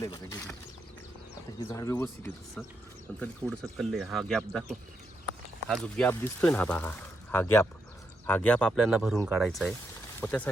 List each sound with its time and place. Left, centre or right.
0.0 s speech: centre
1.5 s speech: centre